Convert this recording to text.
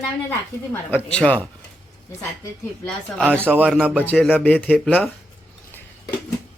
બનાવીને રાખી હતી મારા માટે. અચ્છા. ને સાથે થેપલા. આ સવારના બચેલા બે થેપલા.